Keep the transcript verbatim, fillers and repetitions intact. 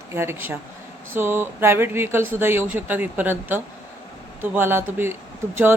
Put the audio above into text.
ह्या रिक्षा. So private व्हेकलसुद्धा येऊ शकतात इथपर्यंत. तुम्हाला तुम्ही तुमच्यावर.